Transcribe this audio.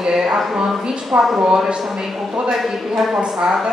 Atuando 24 horas também com toda a equipe reforçada.